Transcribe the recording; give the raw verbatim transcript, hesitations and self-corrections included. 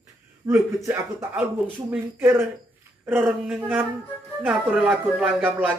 Luwih becik aku tak aluwung sumingkir rerengengan ngatur lagon langgam.